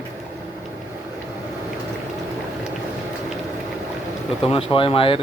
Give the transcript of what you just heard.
তো তোমরা সবাই মায়ের